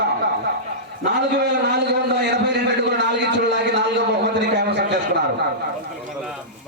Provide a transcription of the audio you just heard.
4482 అడుగులు 4 ఇంచులు లాగి నాలుగో బహుమతిని కైవసం చేసుకున్నారు.